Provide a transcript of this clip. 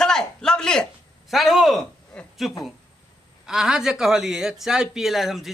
छलै लवली। साढ़ू चुप, अहाँ जे कहलिए चाय पिए ला हम।